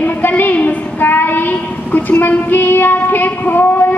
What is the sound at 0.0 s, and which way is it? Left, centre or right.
A woman's voice, left.